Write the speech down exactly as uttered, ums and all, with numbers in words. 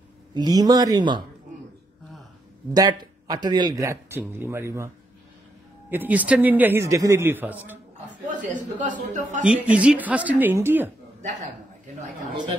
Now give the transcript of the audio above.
Lima Rima, that arterial grafting, Lima Rima. In Eastern India, he is definitely first. Of course, yes, because ও তো first. Is it first in the India? That I have no idea. No, I cannot say.